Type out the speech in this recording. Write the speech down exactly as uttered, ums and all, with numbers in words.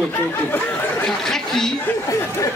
Kakati.